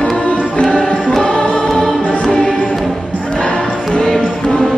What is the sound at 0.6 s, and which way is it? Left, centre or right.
Music, left.